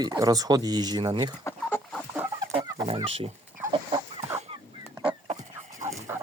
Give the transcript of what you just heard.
Розход їжі на них менший.